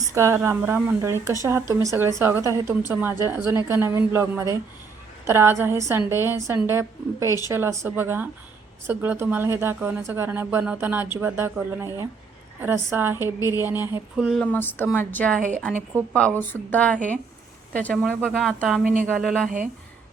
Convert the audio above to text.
नमस्कार, रामराम मंडळी, कसे आहात तुम्ही सगळे? स्वागत आहे तुमचं माझ्या अजून एका नवीन ब्लॉगमध्ये. तर आज आहे Sunday. Sunday special असं बघा सगळं तुम्हाला हे दाखवण्याचं कारण आहे, बनवताना अजिबात दाखवलं नाही आहे. रस्सा आहे, बिर्याणी आहे, फुल मस्त मज्जा आहे आणि खूप पाऊससुद्धा आहे. त्याच्यामुळे बघा आता आम्ही निघालेलो आहे.